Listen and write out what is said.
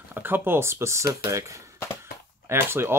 A couple specific, actually all.